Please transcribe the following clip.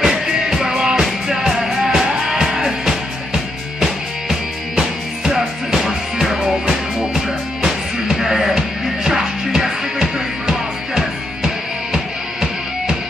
Ты была здесь. Сердце пульсировало бы глубже, сильнее и чаще, если бы ты была здесь.